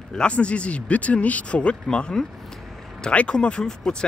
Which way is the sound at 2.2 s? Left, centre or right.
Centre.